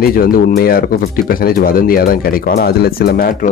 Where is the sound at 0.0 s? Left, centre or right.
Left.